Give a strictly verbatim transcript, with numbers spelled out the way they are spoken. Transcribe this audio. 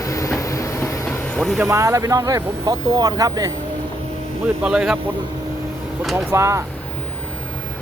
ฝนจะมาแล้วพี่น้องเอ้ยผมขอตัวก่อนครับนี่ มืดมาเลยครับบน บนท้องฟ้า